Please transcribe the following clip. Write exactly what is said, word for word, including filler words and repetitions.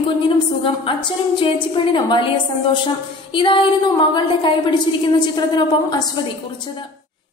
കുഞ്ഞിനും സുഖം, അച്ഛനും ചേച്ചിപ്പെണ്ണിനും വലിയ സന്തോഷം. ഇതായിരുന്നു മകളുടെ കൈപിടിച്ചിരിക്കുന്ന ചിത്രത്തിനൊപ്പം അശ്വതി കുറിച്ചത്.